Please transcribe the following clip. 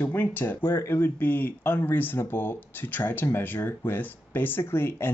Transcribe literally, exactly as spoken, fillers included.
To wingtip, where it would be unreasonable to try to measure with basically any.